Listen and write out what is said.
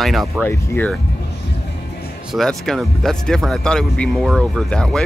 Up right here. So that's different. I thought it would be more over that way,